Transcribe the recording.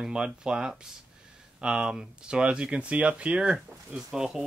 Mudflaps. So as you can see up here is the whole